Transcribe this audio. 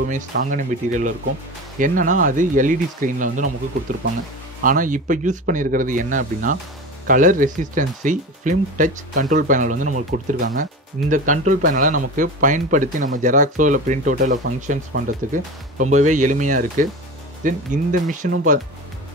ரொம்பவுமே ஸ்ட்ராங்கான மெட்டீரியல் இருக்கும். என்னென்னா அது எல்இடி ஸ்க்ரீனில் வந்து நமக்கு கொடுத்துருப்பாங்க. ஆனால் இப்போ யூஸ் பண்ணியிருக்கிறது என்ன அப்படின்னா colour resistancy film touch control panel வந்து நமக்கு கொடுத்துருக்காங்க. இந்த கண்ட்ரோல் பேனலை நமக்கு பயன்படுத்தி நம்ம ஜெராக்ஸோ இல்லை பிரிண்ட் அவுட்டோ இல்லை ஃபங்க்ஷன்ஸ் பண்ணுறதுக்கு ரொம்பவே எளிமையாக இருக்குது. தென் இந்த மிஷினும்.